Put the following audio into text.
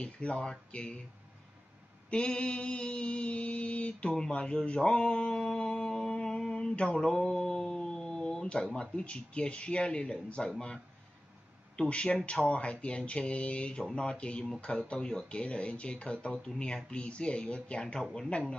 Lo ces tib tug mas zoo zoo nraug lauj, Ntxawm mas twb tsis cia siab li lawm, Ntxawm mas tu siab nrho hais tias ntshe zaum no ces yuav mus khaws tau yuam kev lawm, ntshe khaws tau tus niag plis xwb yuav cas nrog ua neej no.